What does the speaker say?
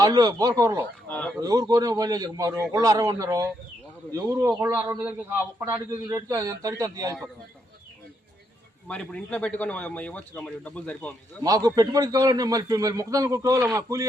వాళ్ళు బోరకూరలో ఎవరు కోరిన పని మరి ఒకళ్ళు 60 అంటున్నారు, ఎవరు ఒకళ్ళు 60 దగ్గరికి ఒక్కటాడికి రేటుకి ఎంత అడిగితే అంత అయిపోతుంది. మరి ఇప్పుడు ఇంట్లో పెట్టుకొని ఇవ్వచ్చు, మరి డబ్బులు సరిపోవు మీకు? మాకు పెట్టుబడికి కావాలంటే మళ్ళీ మొక్కజొన్న కావాలి, మా కూలీ.